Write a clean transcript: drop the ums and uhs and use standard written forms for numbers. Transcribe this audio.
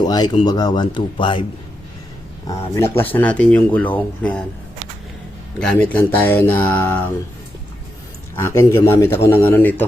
Ay kumbaga 125. Binaklas na natin yung gulong. Ayan. Gamit lang tayo ng akin, gumamit ako ng ano nito.